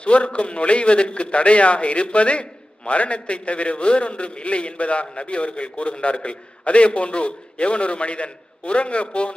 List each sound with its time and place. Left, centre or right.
0.0 s a man's voice: left